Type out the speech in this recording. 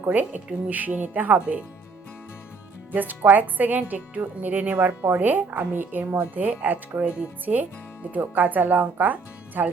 করে একটু মিশিয়ে নিতে হবে। জাস্ট কয়েক সেকেন্ড একটু নেড়ে নেওয়ার পরে আমি এর মধ্যে অ্যাড করে দিচ্ছি দুটো কাঁচা লঙ্কা। ঝাল।